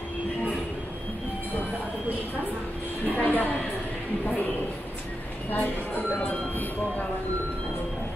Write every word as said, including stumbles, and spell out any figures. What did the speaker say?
あそこにかにかいだ。にかい。向こう側に。